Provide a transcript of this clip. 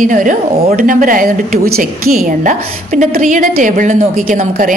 ഒരു odd number ആയതുകൊണ്ട് 2 check ചെയ്യണ്ട. പിന്നെ 3യുടെ ടേബിളിൽ നോക്കിക്കാൻ നമുക്കറിയാം.